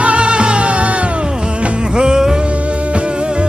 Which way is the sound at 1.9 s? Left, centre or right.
Right.